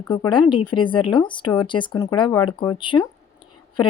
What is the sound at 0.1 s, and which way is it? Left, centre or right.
A woman's voice, centre.